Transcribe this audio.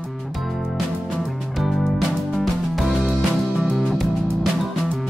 (no speech)